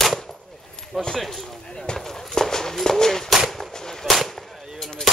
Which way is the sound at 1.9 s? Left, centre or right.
Centre.